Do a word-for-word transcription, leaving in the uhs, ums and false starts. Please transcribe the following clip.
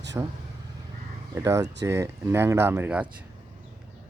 এটা হচ্ছে ন্যাংড়া আমের গাছ।